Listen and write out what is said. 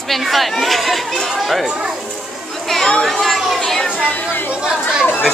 It's been fun. All right.